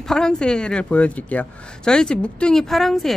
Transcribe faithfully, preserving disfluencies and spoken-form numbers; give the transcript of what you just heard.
파랑새를 보여드릴게요. 저희 집 묵둥이 파랑새.